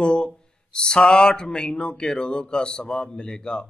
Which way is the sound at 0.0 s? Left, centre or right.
Centre.